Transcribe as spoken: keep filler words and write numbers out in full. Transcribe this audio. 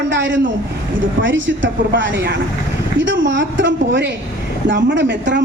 ഉണ്ടായിരുന്നു. ഇത് പരിശുദ്ധ കുർബാനയാണ്. ഇത് മാത്രം പോരെ? നമ്മുടെ മെത്രാൻ.